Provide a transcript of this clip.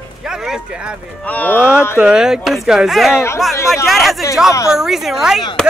Y'all niggas can have it. What the heck? This guy's out. My dad has a job for a reason, right?